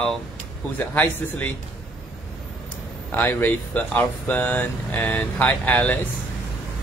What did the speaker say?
Who's that? Hi, Cicely. Hi, Rafe, Arfan, and hi, Alice.